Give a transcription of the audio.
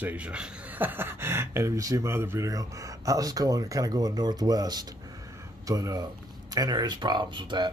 Asia. And if you see my other video, I was kind of going northwest, but and there is problems with that.